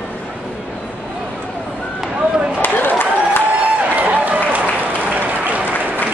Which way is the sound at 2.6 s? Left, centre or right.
Left.